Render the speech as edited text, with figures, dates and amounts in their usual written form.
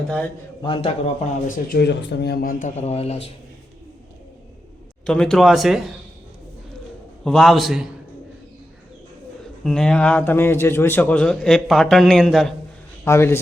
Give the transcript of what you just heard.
બધા માનતા કરવા પણ આવે છે. જોઈ શકો છો તમે, અહીંયા માનતા કરવા આવેલા છે. તો મિત્રો, આ છે વાવ છે ને આ તમે જે જોઈ શકો છો એ પાટણની અંદર આવેલી છે.